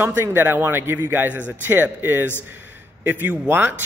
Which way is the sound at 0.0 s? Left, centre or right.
Right.